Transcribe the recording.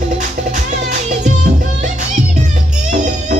তাই যখনই ডাকি।